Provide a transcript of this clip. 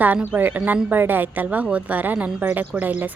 ನನ್ನ ಬರ್ಡೇ ಆಯ್ತಲ್ವ ಹೋದ ವಾರ, ನನ್ನ ಬರ್ಡೇ ಕೂಡ ಇಲ್ಲೇ.